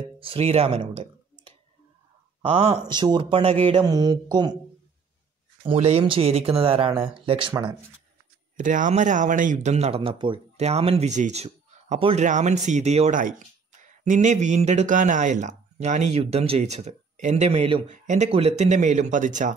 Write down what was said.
ശ്രീരാമനോട്. ആ ശൂർപ്പണഖയുടെ മൂക്കും മുലയും ഛേദിക്കുന്നതാരാണ്? ലക്ഷ്മണൻ. രാമരാവണ യുദ്ധം നടന്നപ്പോൾ രാമൻ വിജയിച്ചു. അപ്പോൾ രാമൻ സീതയോടായി, നിന്നെ വീണ്ടെടുക്കാനായല്ല ഞാൻ ഈ യുദ്ധം ജയിച്ചത്, എന്റെ മേലും എന്റെ കുലത്തിന്റെ മേലും പതിച്ച